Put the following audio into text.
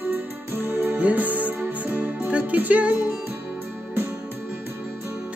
Jest taki dzień.